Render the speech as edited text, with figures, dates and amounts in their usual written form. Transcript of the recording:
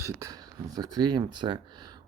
Закриємо це.